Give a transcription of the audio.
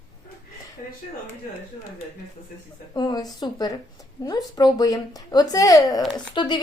Решила, увидела, решила взять вместо сосисок. Ой, супер. Ну, спробуємо. Оце 190.